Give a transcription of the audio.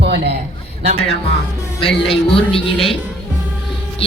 போல நம்மளமா வெள்ளை ஊர்தியிலே.